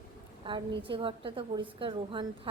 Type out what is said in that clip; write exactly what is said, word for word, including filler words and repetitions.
আর নিচে ঘরটা তো পরিষ্কার, রোহান।